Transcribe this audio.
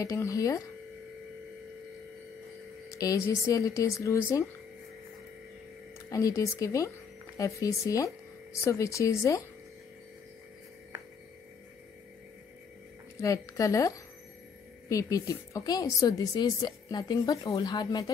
Getting here AgCl it is losing and it is giving FeCN, so which is a red color PPT. Okay, so this is nothing but Volhard method.